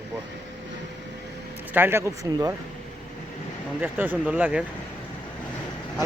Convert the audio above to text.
স্টাইলটা খুব সুন্দর এবং দেখতেও সুন্দর লাগে।